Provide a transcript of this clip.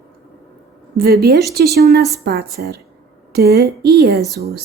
Wybierzcie się na spacer, ty i Jezus.